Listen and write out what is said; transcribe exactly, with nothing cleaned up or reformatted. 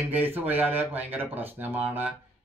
Case പോയാൽ ഭയങ്കര പ്രശ്നമാണ്.